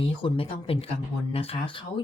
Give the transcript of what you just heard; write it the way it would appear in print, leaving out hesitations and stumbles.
นี้คุณไม่ต้องเป็นกังวลนะคะเขา